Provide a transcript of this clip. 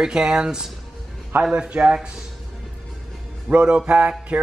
Cans, high lift jacks, Rotopax,